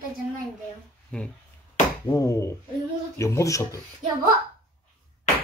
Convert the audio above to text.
じゃないんだよ。うん。おお。いや、戻しちゃった。やばっ。